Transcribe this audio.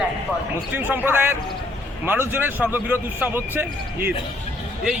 মুসলিম সম্প্রদায়ের মানুষজনের সর্ববৃহৎ উৎসব হচ্ছে ঈদ। এই।